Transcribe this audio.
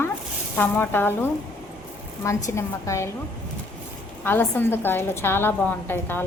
టమోటాలు, మంచి నిమ్మకాయలు, అలసందకాయలు చాలా బాగుంటాయి.